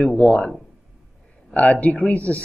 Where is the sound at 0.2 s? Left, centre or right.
Left.